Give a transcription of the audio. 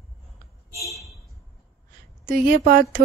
तो ये पार्क।